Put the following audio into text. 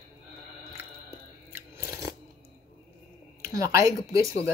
Makahigop guys, wag.